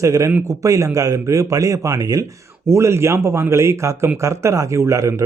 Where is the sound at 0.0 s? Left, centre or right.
Right.